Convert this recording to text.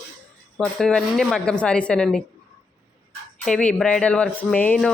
మొత్తం ఇవన్నీ మగ్గం శారీసేనండి. Heavy bridal works main.